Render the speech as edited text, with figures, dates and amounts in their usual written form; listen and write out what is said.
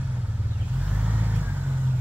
(no speech)